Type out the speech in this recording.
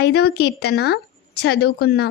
5వ కీర్తన చదువుకుందాం.